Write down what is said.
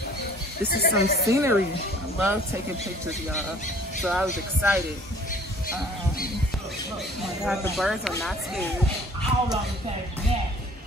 This is some scenery. I love taking pictures, y'all. So I was excited. Oh my God, the birds are not scared.